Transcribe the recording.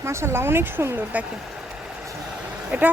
মাশাআল্লাহ অনেক সুন্দর দেখেন। এটা।